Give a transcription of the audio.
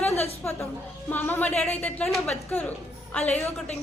చచ్చిపోతాం. మా అమ్మ మా డాడీ అయితే ఎట్లయినా బతకరు. వాళ్ళు ఏదో ఒక.